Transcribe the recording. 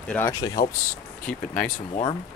It actually helps keep it nice and warm.